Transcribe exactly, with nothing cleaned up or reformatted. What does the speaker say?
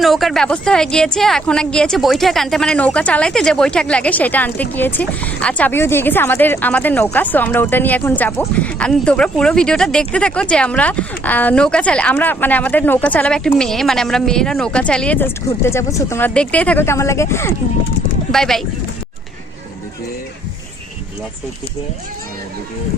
নৌকার ব্যবস্থা হয়ে গিয়েছে, এখন আর গিয়েছে বৈঠক আনতে, মানে নৌকা চালাইতে যে বৈঠক লাগে সেটা আনতে গিয়েছে, আর চাবিও দিয়ে গেছে আমাদের আমাদের নৌকা। সো আমরা ওটা নিয়ে এখন যাব। আর তোমরা পুরো ভিডিওটা দেখতে থাকো যে আমরা আহ, নৌকা চালাই, আমরা মানে আমাদের নৌকা চালাবে একটা মেয়ে, মানে আমরা মেয়েরা নৌকা চালিয়ে জাস্ট ঘুরতে যাবো। সো তোমরা দেখতেই থাকো কেমন লাগে। Bye bye. এদিকে ব্লগ করতেছে আর এদিকে।